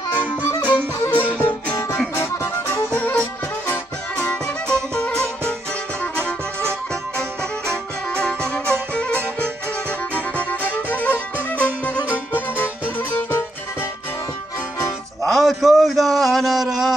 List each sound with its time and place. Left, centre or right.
0.1 s music: right
1.1 s music: left
2.7 s music: centre
4.9 s music: centre
7.7 s music: centre
8.4 s music: right
10.9 s music: left
15.2 s a sound: centre